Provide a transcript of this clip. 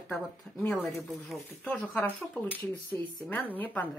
Это вот Меллори был желтый. Тоже хорошо получились все из семян, мне понравилось.